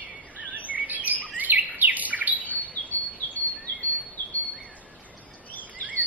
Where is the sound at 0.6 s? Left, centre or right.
Right.